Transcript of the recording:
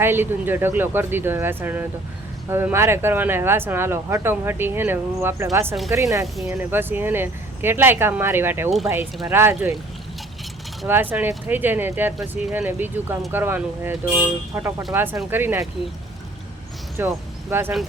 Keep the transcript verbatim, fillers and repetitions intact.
ખાઈ લીધું ને જો ઢગલો કરી દીધો હોય વાસણનો. તો હવે મારે કરવાના વાસણ. હાલો, હટોમ હટી હે ને હું આપણે વાસણ કરી નાખી અને પછી એને કેટલાય કામ મારી વાટે ઊભા છે, મારે રાહ જોઈને. વાસણ એક થઈ જાય ને ત્યાર પછી છે ને બીજું કામ કરવાનું છે, તો ફટોફટ વાસણ કરી નાખી. જો વાસણ.